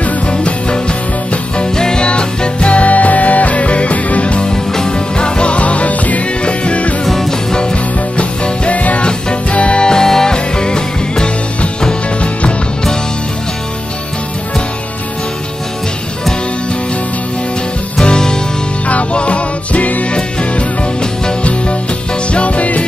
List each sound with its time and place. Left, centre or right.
0.3 s music: left
4.3 s music: left
6.4 s music: left
7.2 s music: left
7.7 s music: left
9.8 s music: centre
12.2 s music: left
18.0 s music: left
18.9 s music: left
20.1 s music: left
22.3 s music: left